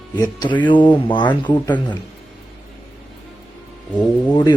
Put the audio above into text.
എത്രയോ മാൻകൂട്ടങ്ങൾ ഓടി.